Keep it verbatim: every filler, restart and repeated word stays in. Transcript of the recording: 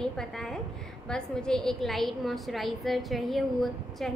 नहीं पता है, बस मुझे एक लाइट मॉइस्चराइज़र चाहिए हुआ चाहिए।